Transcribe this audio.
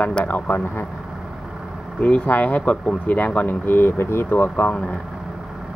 กันแบตออกก่อนนะฮะ วิธีใช้ให้กดปุ่มสีแดงก่อนหนึ่งทีไปที่ตัวกล้องนะฮะ